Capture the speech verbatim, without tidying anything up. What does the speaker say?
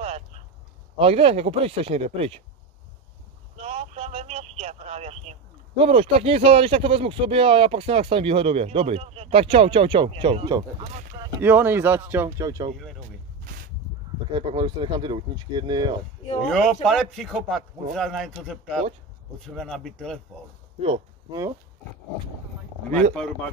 Ale kde? Jako pryč seš někde, pryč. No, jsem ve městě právě s ním. Dobroš, tak nic, ale když tak to vezmu k sobě a já pak se nějak stavím výhledově. Dobrý. Tak čau, čau, čau, čau, čau. Jo, není zač, čau, čau, čau. Tak já pak Marušce nechám ty doutníčky jedny a... Jo, Jo, pane psychopat, musel na něco zeptat. Pojď. Potřebujeme nabít telefon. Jo, no jo. Nemáš powerbank?